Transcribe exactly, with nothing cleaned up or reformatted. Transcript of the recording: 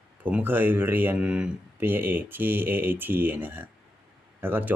ผมเคยเรียนปริญญาเอกที่ เอ ไอ ที นะฮะ แล้วก็จบ